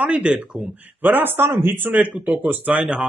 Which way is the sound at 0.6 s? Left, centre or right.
Right.